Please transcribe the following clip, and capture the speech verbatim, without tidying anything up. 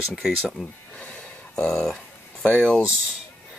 In case something uh, fails.